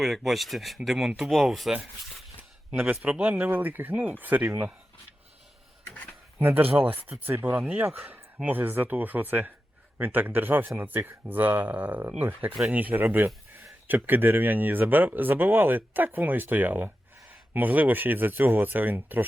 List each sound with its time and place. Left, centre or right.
0.0 s speech: centre
2.8 s a man's voice: right
3.2 s speech: right
6.4 s speech: right
7.6 s speech: right